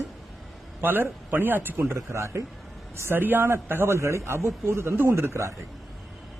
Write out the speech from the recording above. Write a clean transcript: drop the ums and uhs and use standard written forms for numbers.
பலர் பணியாற்றிக் கொண்டிருக்கிறார்கள். சரியான தகவல்களை அவ்வப்போது தந்து கொண்டிருக்கிறார்கள்.